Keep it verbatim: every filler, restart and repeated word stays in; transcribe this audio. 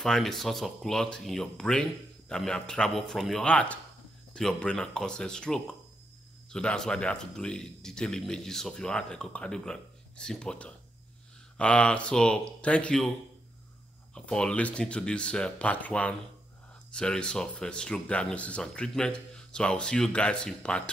Find a source of clot in your brain that may have traveled from your heart to your brain and cause a stroke. So that's why they have to do a detailed images of your heart, echocardiogram. It's important. Uh, so thank you for listening to this uh, part one series of uh, stroke diagnosis and treatment. So I will see you guys in part two.